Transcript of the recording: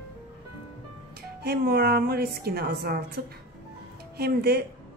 Hem morarma riskini azaltıp hem de